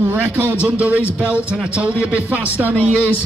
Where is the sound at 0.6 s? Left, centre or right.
Right.